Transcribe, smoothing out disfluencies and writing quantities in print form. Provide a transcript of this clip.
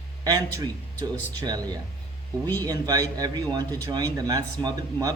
Entry to Australia. We invite everyone to join the mass